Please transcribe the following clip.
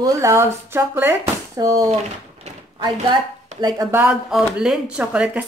Who loves chocolate? So, I got like a bag of Lindt chocolate.